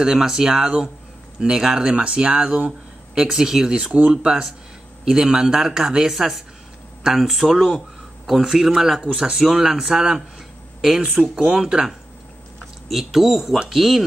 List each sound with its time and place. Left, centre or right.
0.0 s speech: centre
3.2 s speech: centre
12.8 s speech: centre